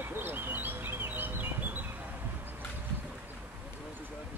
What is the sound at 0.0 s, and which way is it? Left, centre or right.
Bird, right.